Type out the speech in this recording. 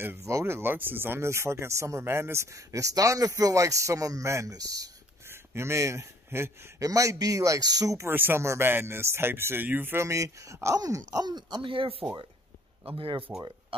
If Loaded Lux is on this fucking Summer Madness, it's starting to feel like Summer Madness. You know what I mean? It might be like super Summer Madness type shit. You feel me? I'm here for it. I'm here for it.